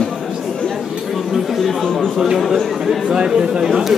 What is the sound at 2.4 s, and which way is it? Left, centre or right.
Speech, centre.